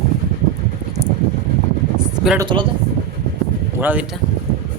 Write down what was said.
স্প্রেটা তোলো তো ঘোড়া দিকটা।